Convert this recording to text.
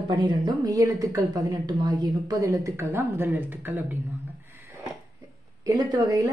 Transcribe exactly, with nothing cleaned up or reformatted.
பன்னிரெண்டும் மெய்யெழுத்துக்கள் பதினெட்டும் ஆகிய முப்பது எழுத்துக்கள் தான் முதல் எழுத்துக்கள் அப்படின்வாங்க. எழுத்து வகையில்.